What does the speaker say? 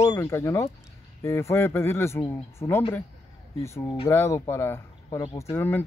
Lo encañonó, fue pedirle su nombre y su grado para posteriormente.